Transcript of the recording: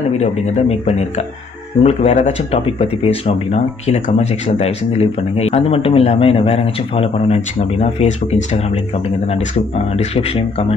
Video அப்படிங்கிறத make பண்ணியிருக்கேன். உங்களுக்கு வேறு ஏதாச்சும் டாபிக் பற்றி பேசணும் அப்படின்னா கீழே கமெண்ட் செக்ஷனில் தயவு செஞ்சு லீவ் பண்ணுங்கள். அது மட்டும் இல்லாமல் என்னை வேறு எங்கேயாச்சும் ஃபாலோ பண்ணணும்னு நினச்சிங்க அப்படின்னா Facebook, Instagram link அப்படிங்கிறத நான் டிஸ்கிரிப்ஷன்லையும் கமெண்ட்.